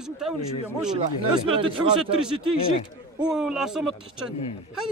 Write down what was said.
لازم تعاونوا شوية، مش اسمع تتحوس l'électricité يجيك والعرصه ما تحتش.